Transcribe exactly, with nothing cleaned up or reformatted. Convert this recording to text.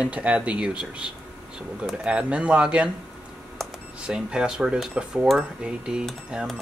To add the users. So we'll go to admin login, same password as before, A D M.